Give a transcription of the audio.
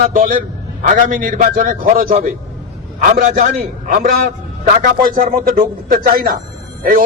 দলের আগামী নির্বাচনে খরচ হবে। আমরা জানি, আমরা টাকা পয়সার মধ্যে ঢুকতে চাই না। এই।